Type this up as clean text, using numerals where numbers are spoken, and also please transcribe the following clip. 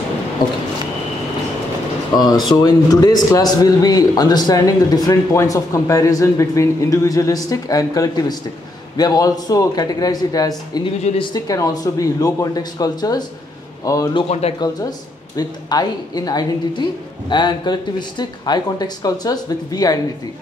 Okay. So in today's class, we'll be understanding the different points of comparison between individualistic and collectivistic. We have also categorized it as individualistic can also be low context cultures, low contact cultures with I in identity, and collectivistic high context cultures with V identity.